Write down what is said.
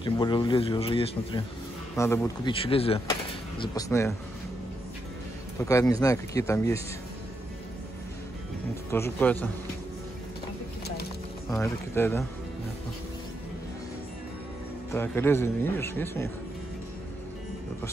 Тем более лезвие уже есть внутри. Надо будет купить еще лезвия запасные. Только я не знаю, какие там есть. Это тоже какое-то. А, это Китай, да? Понятно. Так, а лезвие, видишь, есть у них?